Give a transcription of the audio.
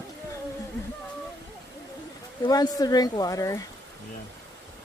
He wants to drink water. Yeah.